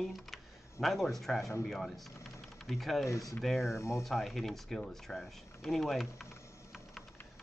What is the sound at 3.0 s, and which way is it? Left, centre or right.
Speech, left.